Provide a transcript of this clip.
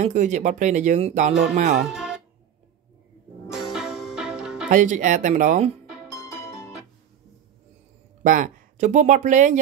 គឺជាបទភ្លេងដែលយើង download មកហើយយើងចុច add តែម្ដង។ បាទចំពោះបទភ្លេង។